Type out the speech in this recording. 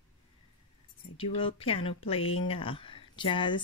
Dual piano playing jazz.